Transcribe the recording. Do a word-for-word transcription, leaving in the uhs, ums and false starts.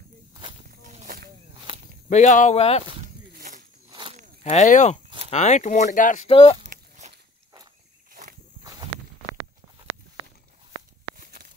Be all right. Hell, I ain't the one that got stuck.